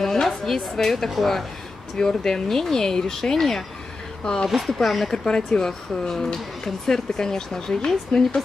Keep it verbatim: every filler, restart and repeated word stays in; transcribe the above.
Но у нас есть свое такое твердое мнение и решение. А, Выступаем на корпоративах, э, концерты, конечно же, есть, но не.